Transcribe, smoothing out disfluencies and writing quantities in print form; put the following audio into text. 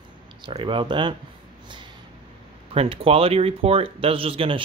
Sorry about that. Print quality report, that's just going to